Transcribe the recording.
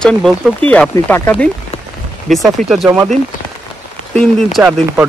বলতো কি, আপনি টাকা দিন, ভিসা ফিটা জমা দিন, 3 দিন 4 দিন পর।